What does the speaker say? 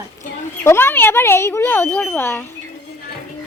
ও মামি, আবার এইগুলো ধরবা।